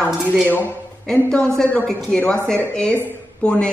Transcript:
Un video. Entonces lo que quiero hacer es poner